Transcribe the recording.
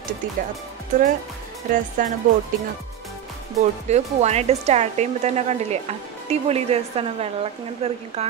പറ്റത്തില്ല, അത്ര രസമാണ് ബോട്ടിങ്. ബോട്ട് പോകാനായിട്ട് സ്റ്റാർട്ട് ചെയ്യുമ്പോൾ തന്നെ കണ്ടില്ലേ, അടിപൊളി രസമാണ്. വെള്ളമൊക്കെ ഇങ്ങനെ തെറിക്കും.